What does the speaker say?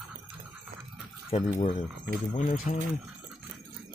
February. Was it winter time?